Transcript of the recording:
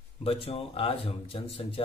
बच्चों, आज हम जनसंचार।